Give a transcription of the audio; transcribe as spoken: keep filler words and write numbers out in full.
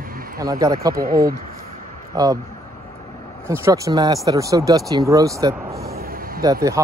And I've got a couple old uh, construction masks that are so dusty and gross that, that the